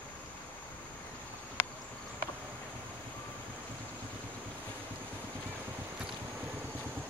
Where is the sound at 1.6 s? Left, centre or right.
Left.